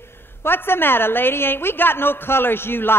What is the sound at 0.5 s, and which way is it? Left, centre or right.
A woman's voice, left.